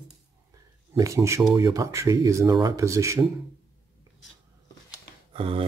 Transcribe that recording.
Making sure your battery is in the right position.